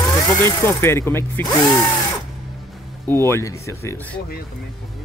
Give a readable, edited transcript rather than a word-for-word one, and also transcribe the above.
Daqui a pouco a gente confere como é que ficou o óleo ali, seus filhos. Correia também, correia.